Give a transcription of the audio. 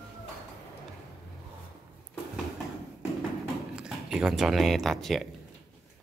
Iki koncone Tajek.